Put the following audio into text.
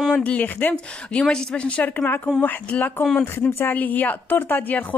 Commande اللي خدمت اليوم، جيت باش نشارك معكم واحد la commande خدمتها اللي هي الطورطه ديال.